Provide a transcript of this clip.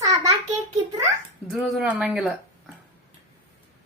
ಸಾದಾ ಕೇಕ್ ಇದ್ರ? ದುನು ದುನು ಅನ್ನಂಗಿಲ್ಲ.